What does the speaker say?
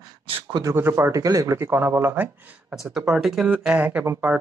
ক্ষুদ্র ক্ষুদ্র পার্টিকেল, এগুলোকে কণা বলা হয়। আচ্ছা, তো পার্টিকেল 1 এবং